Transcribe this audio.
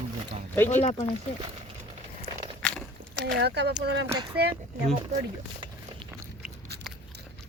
થઈ ગઈ? ઓલા પણ છે. એ હકા બાપુનું નામ કંઈક છે ને કોક કડ્યો.